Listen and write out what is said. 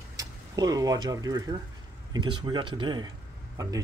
Hello, Odd Job Doer here, and guess what we got today? A